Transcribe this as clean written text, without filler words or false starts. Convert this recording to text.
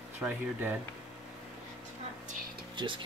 It's right here, dead. It's not dead. Just kidding.